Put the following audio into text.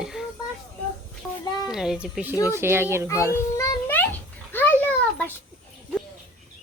আর এই যে পিসি সেই আগের ঘর। ভালোবাসতো।